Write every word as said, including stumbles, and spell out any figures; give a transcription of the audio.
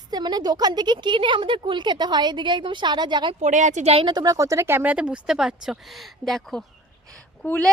মানে দোকান থেকে কিনে আমাদের কুল খেতে হয়। এদিকে একদম সারা জায়গায় পড়ে আছে, জানি না তোমরা কতটা ক্যামেরাতে বুঝতে পারছো। দেখো কুলে।